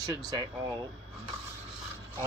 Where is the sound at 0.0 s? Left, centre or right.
Centre.